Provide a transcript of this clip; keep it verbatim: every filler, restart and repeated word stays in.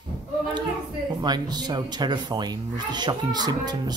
What made it so terrifying was the shocking symptoms.